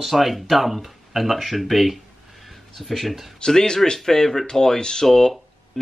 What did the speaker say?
Side damp, and that should be sufficient. So these are his favourite toys. So